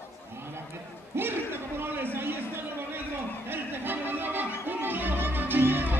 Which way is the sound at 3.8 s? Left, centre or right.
Right.